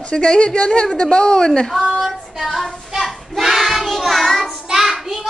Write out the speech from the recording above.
She's gonna hit you on the head with the bone. 落ちた落ちた。何が落ちた？リンゴ。